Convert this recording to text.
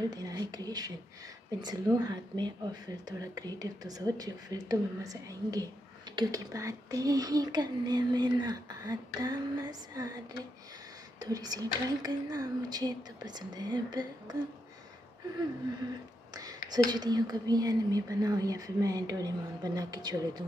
देना है creation. Pencil लो हाथ में और फिर थोड़ा क्रिएटिव तो सोचो, फिर तुम्हें मज़े आएंगे। क्योंकि बातें ही करने में ना आता मज़ा रे, थोड़ी सी ड्राइंग करना मुझे तो पसंद है बिल्कुल। सोचती हूँ कभी एनिमे बनाऊँ या फिर मैं डोरेमोन बना के छोड़ दूँ।